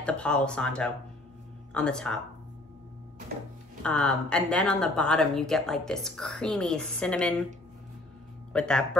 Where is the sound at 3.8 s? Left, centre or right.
Centre.